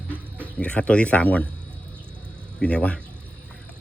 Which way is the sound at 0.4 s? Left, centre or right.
Centre.